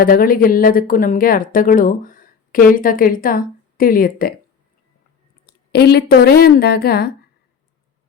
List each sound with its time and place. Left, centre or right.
0.0 s a woman's voice: left
5.7 s a woman's voice: left